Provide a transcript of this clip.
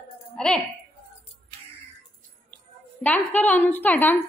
अरे डांस करो अनुष्का, डांस।